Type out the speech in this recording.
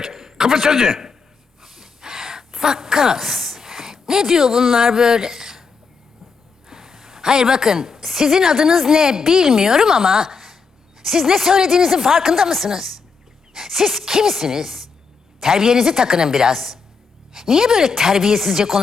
Kapat çeneni. Vakkas. Ne diyor bunlar böyle? Hayır bakın, sizin adınız ne bilmiyorum ama siz ne söylediğinizin farkında mısınız? Siz kimsiniz? Terbiyenizi takının biraz. Niye böyle terbiyesizce konuşuyorsunuz?